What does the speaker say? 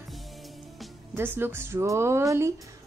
This looks really